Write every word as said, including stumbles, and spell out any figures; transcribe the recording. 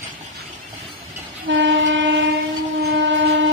(no speech)